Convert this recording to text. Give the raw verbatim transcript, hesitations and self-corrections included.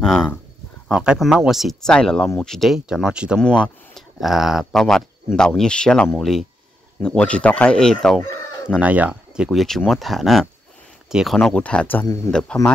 À họ cái phá máu 我是在了老母chỉ đấy cho nó chỉ tao mua à bảo vật đầu như xe là mù li我chỉ tao cái e tao nó này ya chỉ cũng chỉ mua thả nè chỉ khó nó cũng thả chân được phá.